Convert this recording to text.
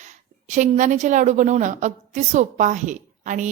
शेंगदाण्याचे लाडू बनवणं अगदी सोपं आहे आणि.